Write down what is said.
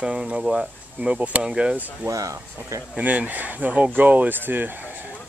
Phone, mobile phone goes. Wow. Okay. And then the whole goal is to